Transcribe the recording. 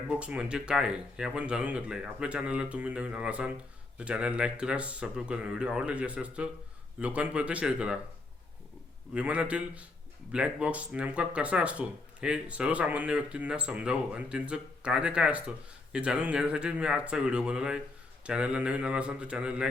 Box म्हणजे काय आहे हे आपण जाणून घेतलं आहे. आपल्या चॅनलला तुम्ही नवीन आला असाल तर चॅनल लाईक करा, सबस्क्राईब करा. व्हिडिओ आवडला जास्तीत जास्त लोकांपर्यंत शेअर करा. विमानातील ब्लॅक बॉक्स नेमका कसा असतो हे सर्वसामान्य व्यक्तींना समजावं आणि त्यांचं कार्य काय असतं हे जाणून घेण्यासाठी मी आजचा व्हिडिओ बनवला आहे. चॅनलला नवीन आला असाल तर चॅनल लाईक.